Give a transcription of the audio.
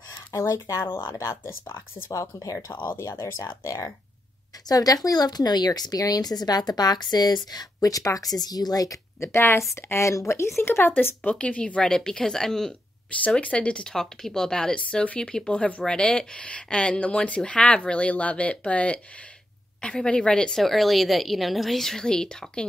I like that a lot about this box as well compared to all the others out there. So I would definitely love to know your experiences about the boxes, which boxes you like the best, and what you think about this book if you've read it, because I'm so excited to talk to people about it. So few people have read it, and the ones who have really love it, but everybody read it so early that, you know, nobody's really talking.